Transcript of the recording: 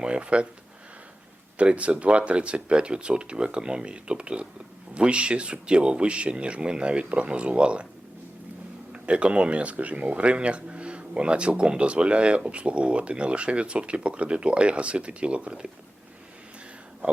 Ефект 32-35% економії, тобто вище, суттєво вище, ніж ми навіть прогнозували. Економія, скажімо, в гривнях, вона цілком дозволяє обслуговувати не лише відсотки по кредиту, а й гасити тіло кредиту.